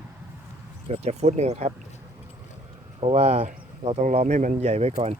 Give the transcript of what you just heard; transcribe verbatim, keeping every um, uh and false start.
เกือบจะฟุตหนึ่งครับ เพราะว่าเราต้องล้อมให้มันใหญ่ไว้ก่อน